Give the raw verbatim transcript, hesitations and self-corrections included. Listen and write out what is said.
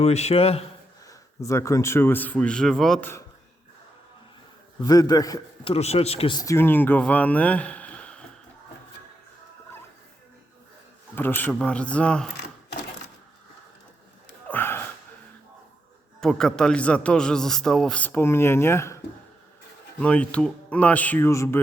Się, zakończyły swój żywot. Wydech troszeczkę stuningowany. Proszę bardzo. Po katalizatorze zostało wspomnienie. No i tu nasi już by.